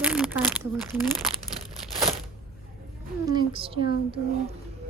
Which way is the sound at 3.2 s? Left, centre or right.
Centre.